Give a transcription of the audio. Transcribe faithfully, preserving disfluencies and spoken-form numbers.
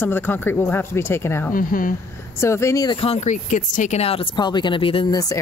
Some of the concrete will have to be taken out. Mm-hmm. So if any of the concrete gets taken out, it's probably gonna be in this area.